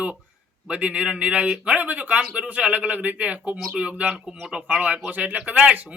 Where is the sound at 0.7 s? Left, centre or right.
Right.